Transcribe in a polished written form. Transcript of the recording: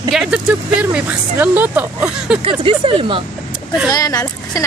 كاع درتو permis بخص غير l'auto. بقات غير سلمى. بقيت غير أنا لحقاش أنا.